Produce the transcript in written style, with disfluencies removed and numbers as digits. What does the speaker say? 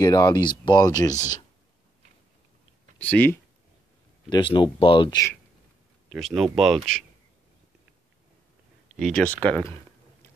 Get all these bulges. See? There's no bulge. There's no bulge. You just gotta.